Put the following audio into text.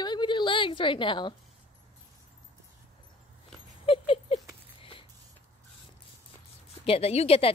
Doing with your legs right now? Get that, you get that.